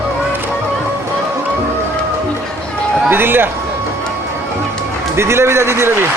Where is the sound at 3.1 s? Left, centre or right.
Right.